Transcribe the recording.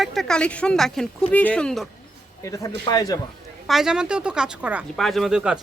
একটা কালেকশন দেখেন, খুবই সুন্দর। এটা থাকবে পায়জামা। পায়জামাতেও তো কাজ করা। জি, পায়জামাতেও কাজ।